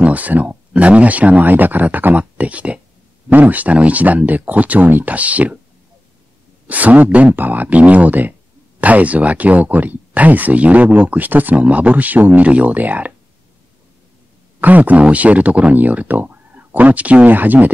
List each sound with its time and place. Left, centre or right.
0.0 s speech: centre
6.7 s speech: centre
14.6 s speech: centre